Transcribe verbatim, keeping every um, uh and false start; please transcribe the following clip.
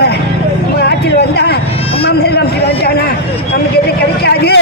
நம்ம ஆட்சியில் வந்தா, அம்மா முதலமைச்சர் வந்தானா நமக்கு எதுவும் கிடைக்காது.